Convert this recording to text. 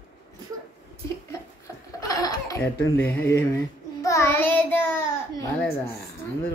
ఎట్టుంది? ఏమి బాగాలేదా? బాగాలేదా? అందరూ.